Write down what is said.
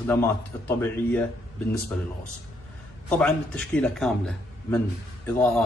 الاستخدامات الطبيعية بالنسبة للغوص. طبعا التشكيلة كاملة من إضاءات.